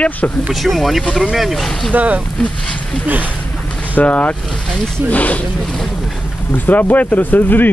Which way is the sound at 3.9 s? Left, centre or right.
Left.